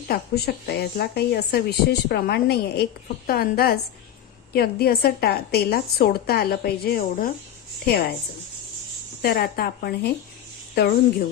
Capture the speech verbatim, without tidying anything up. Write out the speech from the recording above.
टाकू शकता. यातला काही असं विशेष प्रमाण नाही आहे, एक फक्त अंदाज की अगदी असं टा तेलात सोडता आलं पाहिजे एवढं ठेवायचं. तर आता आपण हे तळून घेऊ.